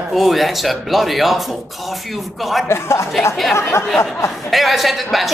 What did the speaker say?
Oh, that's a bloody awful cough you've got. Take care. Anyway, I sent it back.